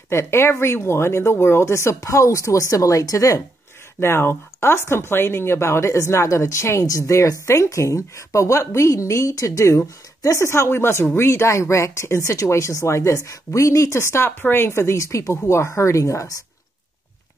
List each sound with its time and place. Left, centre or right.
0.1 s a woman's voice: left
4.0 s a woman's voice: left